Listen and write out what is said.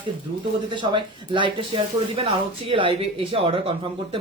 দ্রুত গতিতে সবাই লাইভটা শেয়ার করে দিবেন, আর হচ্ছে কি লাইভে এসে অর্ডার কনফার্ম করতে।